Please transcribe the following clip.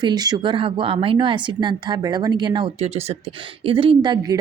Sugar ಹಾಗೂ amino ಆಸಿಡ್ನಂತಹ ಬೆಳವಣಿಗೆಯನ್ನು ಉತ್ತೇಜಿಸುತ್ತೆ. ಇದರಿಂದ ಗಿಡ.